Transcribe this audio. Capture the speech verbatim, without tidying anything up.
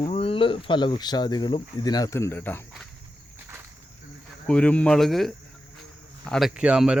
Full ഫലവൃക്ഷാദികളും ഇതിനകത്തുണ്ട് കേട്ടോ. കുരുമുളക്, അടയ്ക്കാമരം.